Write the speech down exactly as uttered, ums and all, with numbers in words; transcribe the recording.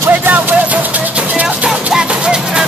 We don't.